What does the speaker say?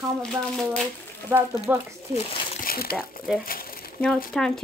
Comment down below about the books too. Put that there. Now it's time to.